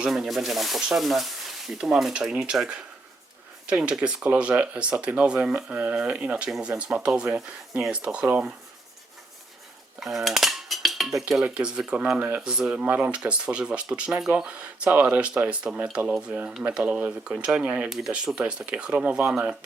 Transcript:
Nie będzie nam potrzebne. I tu mamy czajniczek. Czajniczek jest w kolorze satynowym, inaczej mówiąc matowy, nie jest to chrom. Dekielek jest wykonany z ma rączkę z tworzywa sztucznego, cała reszta jest to metalowe wykończenie. Jak widać, tutaj jest takie chromowane.